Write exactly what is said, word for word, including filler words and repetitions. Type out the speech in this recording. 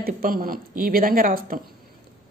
తిప్పం మనం, ఈ విధంగా రాస్తాం.